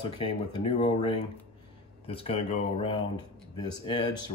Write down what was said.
Also came with a new O-ring that's going to go around this edge. So